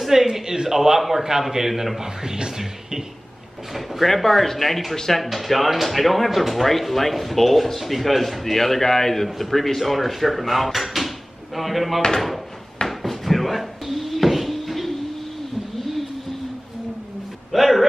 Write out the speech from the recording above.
This thing is a lot more complicated than a bumper needs to be. Grab bar is 90% done. I don't have the right length bolts because the other guy, the previous owner, stripped them out. No, I got them out. You know what? Let her